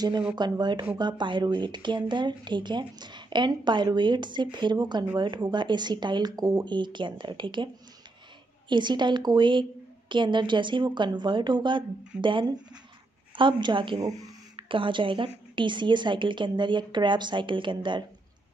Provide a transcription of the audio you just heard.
में वो कन्वर्ट होगा पायरुवेट के अंदर, ठीक है। एंड पायरुवेट से फिर वो कन्वर्ट होगा एसिटाइल कोए के अंदर, ठीक है। एसिटाइल कोए के अंदर जैसे ही वो कन्वर्ट होगा, then अब जाके वो कहाँ जाएगा, TCA cycle के अंदर या क्रेब्स साइकिल के अंदर।